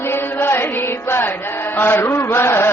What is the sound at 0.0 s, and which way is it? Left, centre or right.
Music, left.